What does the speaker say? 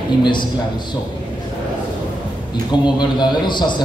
Y me esclavizó. Y como verdadero sacerdote.